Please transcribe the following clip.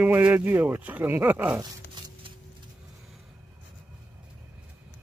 Моя девочка, на.